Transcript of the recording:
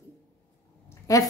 F.